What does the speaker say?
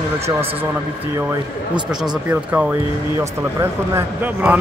Da će ova sezona biti uspešna za Pirot kao i ostale prethodne. Dobro.